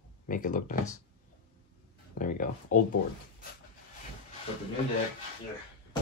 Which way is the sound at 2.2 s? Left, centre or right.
Left.